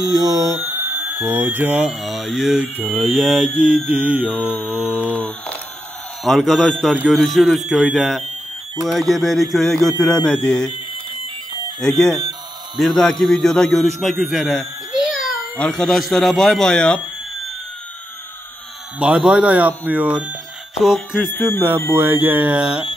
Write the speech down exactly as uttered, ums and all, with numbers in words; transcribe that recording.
Koca ayı köye gidiyor. Arkadaşlar görüşürüz köyde. Bu Ege beni köye götüremedi. Ege, bir dahaki videoda görüşmek üzere. Arkadaşlara bay bay yap. Bay bay da yapmıyor. Çok küstüm ben bu Ege'ye.